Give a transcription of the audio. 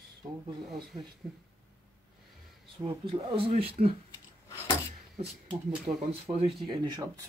So ein bisschen ausrichten. So ein bisschen ausrichten. Jetzt machen wir da ganz vorsichtig eine Schraubzwinge.